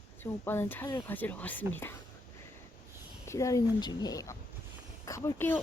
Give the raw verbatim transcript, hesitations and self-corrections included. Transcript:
지금 오빠는 차를 가지러 갔습니다. 기다리는 중이에요. 가볼게요.